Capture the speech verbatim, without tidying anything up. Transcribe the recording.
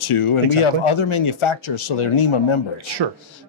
Exactly. And we have other manufacturers, so they're NEMA members. Sure.